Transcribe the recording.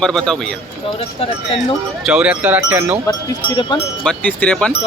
Number बताओ भैया. 7498. 7498. 3253. 3253.